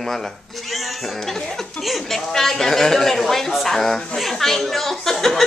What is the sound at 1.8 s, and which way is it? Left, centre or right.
Speech, centre.